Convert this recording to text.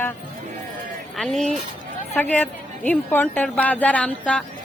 आणि सगळ्यात इम्पॉर्टंट बाजार आमचा.